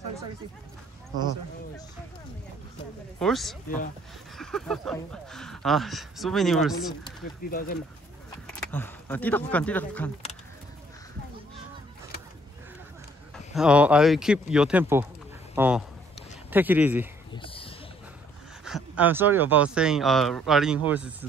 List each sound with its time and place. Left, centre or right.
3.2 s speech: centre
3.6 s speech: left
4.4 s speech: centre
7.4 s speech: left
8.5 s speech: centre
13.6 s speech: centre
17.3 s a sound: centre
18.6 s speech: centre